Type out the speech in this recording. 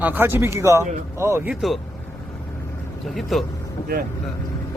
아, 칼치미끼가? 예. 히트. 저 히트. 예. 네.